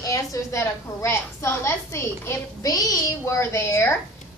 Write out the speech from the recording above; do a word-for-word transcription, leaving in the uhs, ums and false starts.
Answers that are correct. So let's see. If B were there,